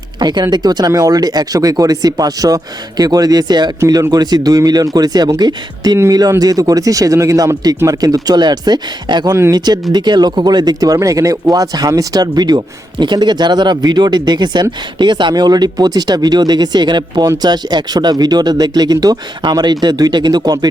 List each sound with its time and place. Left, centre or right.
0.2 s speech: right